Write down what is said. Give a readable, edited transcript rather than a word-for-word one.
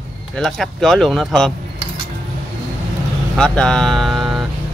Để lá cách gói luôn nó thơm. Hết.